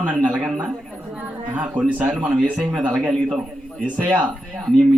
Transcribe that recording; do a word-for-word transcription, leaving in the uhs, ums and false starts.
నన్ను ఎలాగన్నా? ఆ, కొన్నిసార్లు మనం ఏసయ్య మీద అలాగే అలుగుతాం. ఏసయ్యా, నీ.